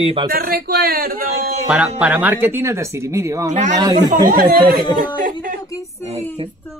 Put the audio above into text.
Te recuerdo. Para marketing el de Sirimiri, vamos. Claro, por favor. Ay, mira lo que es esto.